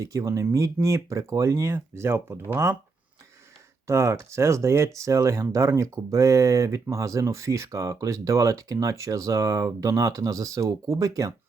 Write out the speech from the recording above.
Які вони мідні, прикольні. Взяв по два. Так, це, здається, легендарні куби від магазину Фішка. Колись давали такі, наче за донати на ЗСУ кубики.